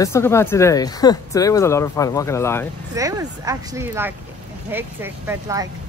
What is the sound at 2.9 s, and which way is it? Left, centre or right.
Speech, centre.